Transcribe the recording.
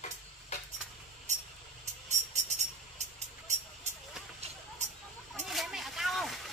Có nhìn thấy mẹ ở cao không?